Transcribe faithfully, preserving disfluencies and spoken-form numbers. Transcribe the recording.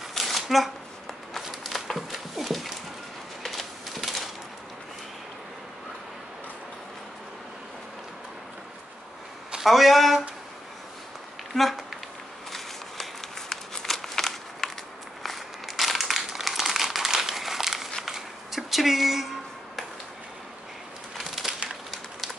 일로와. 아오야, 일로와. 칩칩이.